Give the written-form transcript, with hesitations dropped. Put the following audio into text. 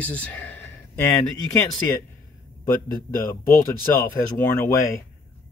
And you can't see it, but the bolt itself has worn away.